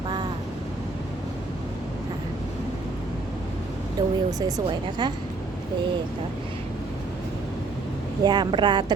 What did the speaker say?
ป้า ค่ะ ดูวิวสวยๆนะคะ นี่ค่ะ ยามราต